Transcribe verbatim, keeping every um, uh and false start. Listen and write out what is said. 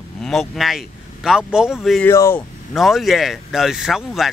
Một ngày có bốn video nói về đời sống và.